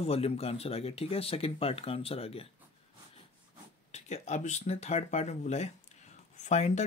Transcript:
Volume का answer आ गया, ठीक है, सेकंड पार्ट का आंसर आ गया, ठीक है। अब इसने थर्ड पार्ट में बोला है find the